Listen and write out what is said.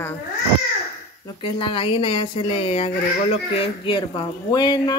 Lo que es la gallina ya se le agregó lo que es hierbabuena.